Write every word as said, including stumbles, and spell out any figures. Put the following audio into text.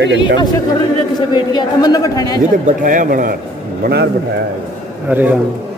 घंटा। ऐसा कर रहे किसे बैठ गया था, मन बैठाना। ये तो बैठाया बना बना बैठाया है। अरे राम।